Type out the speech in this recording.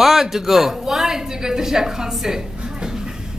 Want to go. I want to go to their concert.